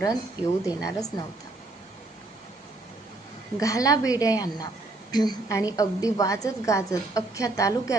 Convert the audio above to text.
येऊ देणारच नव्हता. घाला बेड्या यांना. आणि अगदी वाजत गाजत अख्ख्या तालुक्यातून.